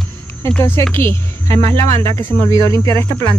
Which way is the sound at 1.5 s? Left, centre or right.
Left.